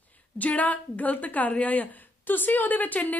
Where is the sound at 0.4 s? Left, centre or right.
Left.